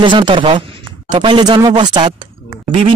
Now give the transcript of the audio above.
विश्लेषणतर्फ। तपाईँले जन्म पश्चात विभिन्न।